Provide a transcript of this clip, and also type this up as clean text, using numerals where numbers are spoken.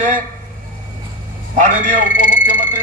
माननीय उपमुख्यमंत्री.